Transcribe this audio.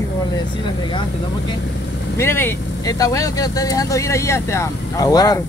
Híjole, sí la regaste, ¿no? Porque, míreme, está bueno que lo esté dejando ir ahí hasta a jugar.